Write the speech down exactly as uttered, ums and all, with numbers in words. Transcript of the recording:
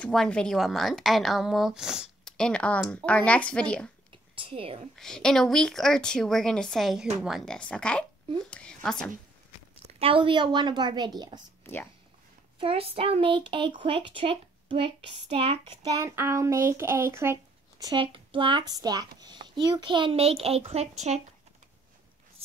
One video a month, and um, we'll in um our next video. Two. In a week or two, we're gonna say who won this. Okay? Mm-hmm. Awesome. That will be on one of our videos. Yeah. First, I'll make a quick trick brick stack. Then I'll make a quick trick block stack. You can make a quick trick